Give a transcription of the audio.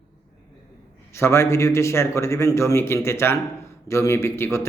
সবাই ভিডিওটি শেয়ার করে দিবেন। জমি কিনতে চান, জমি বিক্রি করতে।